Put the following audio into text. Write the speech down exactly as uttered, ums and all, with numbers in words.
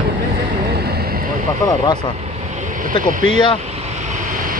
Ahí pasa la raza. Este compilla.